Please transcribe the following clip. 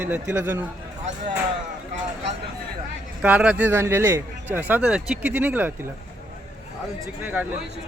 तिला जणू काल रात्री जाणलेले. साधारण चिक किती निघला तिला? अजून चिक नाही काढले.